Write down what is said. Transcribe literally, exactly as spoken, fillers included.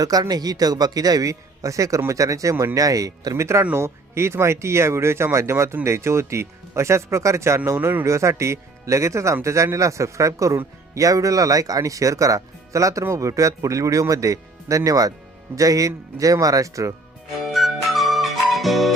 सरकारने ही थकबाकी द्यावी असे कर्मचाऱ्यांचे म्हणणे आहे. तर मित्रांनो, हीच माहिती या व्हिडिओच्या माध्यमातून द्यायची होती. अशाच प्रकारच्या नवनवीन व्हिडिओसाठी लगेचच आमच्या चॅनलला सबस्क्राईब करून या व्हिडिओला लाईक आणि शेअर करा. चला तर मग भेटूयात पुढील व्हिडिओमध्ये. धन्यवाद. जय हिंद, जय महाराष्ट्र.